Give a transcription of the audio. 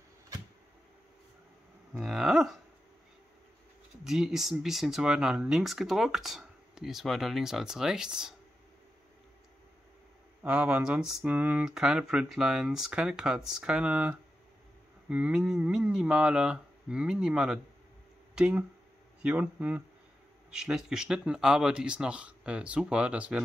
Ja. Die ist ein bisschen zu weit nach links gedruckt. Die ist weiter links als rechts. Aber ansonsten keine Printlines, keine Cuts, keine minimale Ding. Hier unten schlecht geschnitten, aber die ist noch super. Das wäre